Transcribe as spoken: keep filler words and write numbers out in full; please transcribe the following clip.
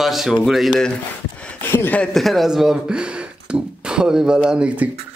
Patrzcie w ogóle, ile, ile teraz mam tu powywalanych tych.